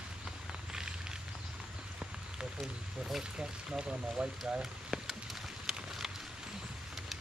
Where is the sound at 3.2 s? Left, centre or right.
Centre.